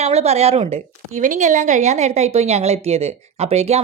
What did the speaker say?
അവൾ പറയാറുണ്ട്. ഈവനിങ് എല്ലാം കഴിയാൻ നേരത്തായി പോയി ഞങ്ങൾ എത്തിയത്. അപ്പോഴേക്കും.